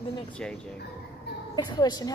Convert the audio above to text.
The next JJ. Next question.